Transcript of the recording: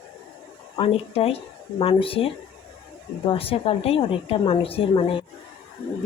অনেকটাই মানুষের বর্ষাকালটাই অনেকটা মানুষের মানে।